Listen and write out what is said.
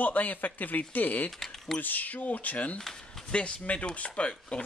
What they effectively did was shorten this middle spoke, or